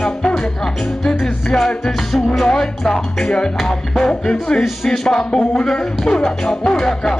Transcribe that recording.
Bujaka, das ist die alte Schule, heute Nacht hier in Hamburg, ist richtig Bambule. Bujaka, Bujaka.